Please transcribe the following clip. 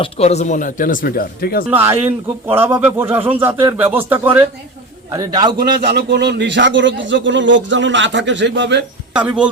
করেছে মনে হয় ট্রান্সমিটার, ঠিক আছে। আইন খুব কড়াভাবে প্রশাসন যাতে এর ব্যবস্থা করে, আর এই ডাউকোনা যেন কোনো নেশাগ্রস্ত কোনো লোক যেন না থাকে সেইভাবে আমি বল।